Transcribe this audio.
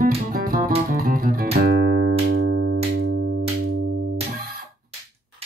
(no speech)